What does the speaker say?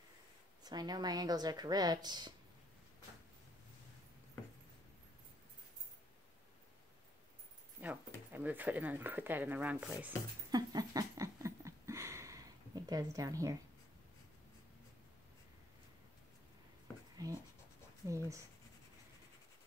So I know my angles are correct. Oh, I moved put that in the wrong place. It goes down here. Right? These.